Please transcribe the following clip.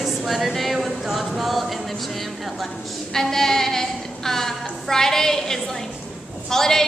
Sweater day with dodgeball in the gym at lunch. And then Friday is like holiday.